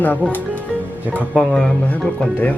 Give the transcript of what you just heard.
하고 이제 각방을 한번 해볼 건데요.